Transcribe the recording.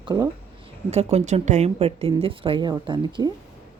ఇంకా కొంచెం టైం పట్టింది ఫ్రై అవటానికి.